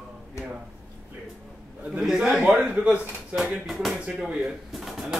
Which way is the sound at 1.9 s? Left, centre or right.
Centre.